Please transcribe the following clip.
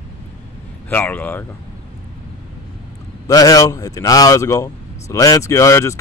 The Hill, 18 hours ago. Zelensky urges.